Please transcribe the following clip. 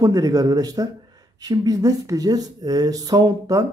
Dedik arkadaşlar. Şimdi biz ne seçeceğiz? Sound'dan.